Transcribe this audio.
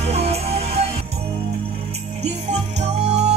Di mo.